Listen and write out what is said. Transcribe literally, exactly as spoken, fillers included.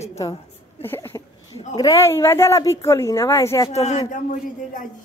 Certo. Grey, vai dalla piccolina, vai, sei a Torino. Amore della.